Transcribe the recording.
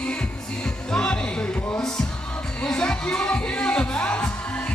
Donnie, was that you up here on the mat?